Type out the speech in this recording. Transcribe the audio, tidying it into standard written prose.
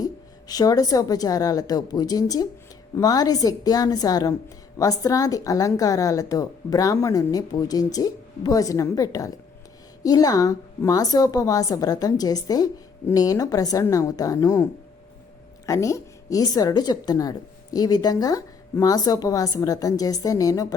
షోడశోపచారాలతో పూజించి వారి శక్త్యానుసారం వస్త్రాది అలంకారాలతో బ్రాహ్మణుణ్ణి పూజించి భోజనం పెట్టాలి. ఇలా మాసోపవాస వ్రతం చేస్తే నేను ప్రసన్నవుతాను అని ఈశ్వరుడు చెప్తున్నాడు. ఈ విధంగా మాసోపవాసం వ్రతం చేస్తే నేను